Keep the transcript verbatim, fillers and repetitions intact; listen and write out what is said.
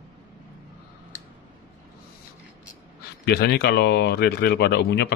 Biasanya kalau reel-reel pada umumnya.